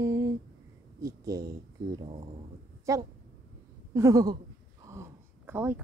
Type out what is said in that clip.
池黒ちゃん。かわいい。